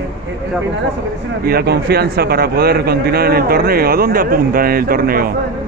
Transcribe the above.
Y la confianza para poder continuar en el torneo. ¿A dónde apuntan en el torneo?